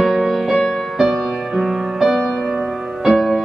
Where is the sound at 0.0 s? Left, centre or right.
Centre.